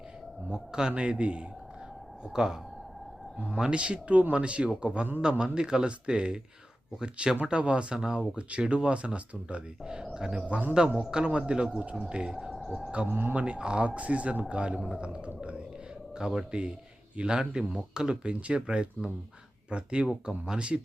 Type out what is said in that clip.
మొక్క అనేది ఒక మనిషి టు మనిషి ఒక 100 మంది కలిస్తే ఒక చెమట వాసన, ఒక చెడు వాసన వస్తుంటుంది. కానీ 100 మొక్కల మధ్యలో కూర్చుంటే ఒక కమ్మని ఆక్సిజన్ గాలి మనకు అందుతుంటుంది. కాబట్టి ఇలాంటి మొక్కలు పెంచే ప్రయత్నం ప్రతి ఒక్క మనిషి.